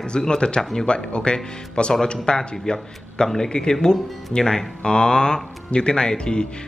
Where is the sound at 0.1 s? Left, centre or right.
Left.